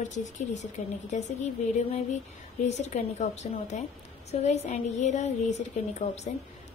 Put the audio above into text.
चीज़ की रीसेट करने की, जैसे कि वीडियो में भी रीसेट करने का ऑप्शन होता है। So guys and ये रहा रीसेट करने का ऑप्शन।